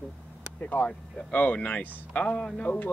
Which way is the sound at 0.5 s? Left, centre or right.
Left.